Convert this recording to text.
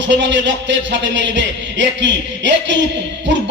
মুসলমানের রক্তের সাথে মিলবে, একই একই পূর্ব।